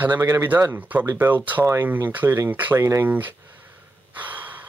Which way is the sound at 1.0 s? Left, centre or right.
Right.